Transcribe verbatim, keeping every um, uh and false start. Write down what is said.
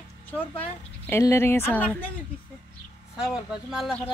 Çorba. Ellerine sağlık. Allah ne verdiyse. Sağ ol bacım. Allah.